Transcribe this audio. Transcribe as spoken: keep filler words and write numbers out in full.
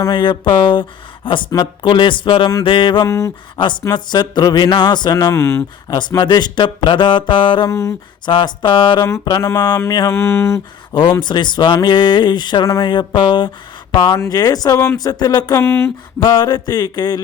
శరణమయ్యప్ప. అస్మత్కులేశ్వరం దేవం అస్మత్శత్రువినాశనం అస్మదిష్టప్రదాతారం శాస్తారం ప్రణమామ్యహం. ఓం శ్రీ స్వామియే శరణమయ్యప్ప. పాంజేశవంశతిలకం భారతీ.